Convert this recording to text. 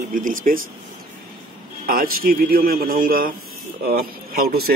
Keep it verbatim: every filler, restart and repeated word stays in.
Breathing space. आज की video में बनाऊंगा how to.